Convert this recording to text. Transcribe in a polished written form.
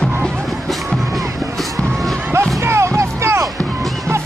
Let's go, let's go.